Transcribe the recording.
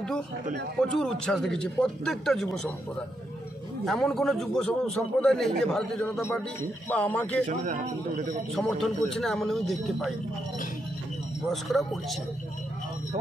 কিন্তু প্রচুর উচ্ছ্বাস দেখেছি প্রত্যেকটা যুব সম্প্রদায়। এমন কোনো যুব সম্প্রদায় নেই যে ভারতীয় জনতা পার্টি বা আমাকে সমর্থন করছে না, এমন আমি দেখতে পাই। বয়স্করাও করছে।